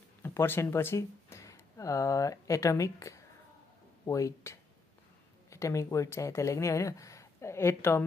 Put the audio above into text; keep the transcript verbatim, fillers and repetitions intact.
Percent पछि atomic weight, atomic weight चाहिँ यता लेख्ने होइन। एटमिक।